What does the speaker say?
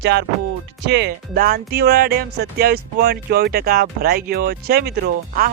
ફૂટ છે. દાંતીવાડા ડેમ 27.24% ભરાઈ ગયો છે મિત્રો. આ.